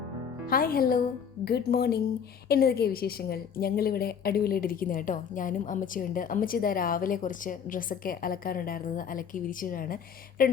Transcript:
Hi, hello, good morning. എന്നതൊക്കെ വിശേഷങ്ങൾ? ഞങ്ങളിവിടെ അടിപൊളിയായിട്ടിരിക്കുന്നത് കേട്ടോ. ഞാനും അമ്മച്ചിയുണ്ട്. അമ്മച്ചി ഇതാ രാവിലെ കുറച്ച് ഡ്രസ്സൊക്കെ അലക്കാനുണ്ടായിരുന്നത് അലക്കി വിരിച്ചിട്ടാണ്.